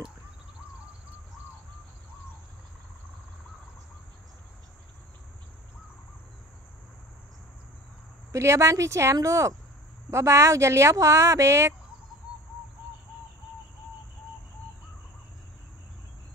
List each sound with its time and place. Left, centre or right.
8.3 s speech: right